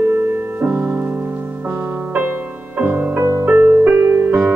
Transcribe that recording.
(no speech)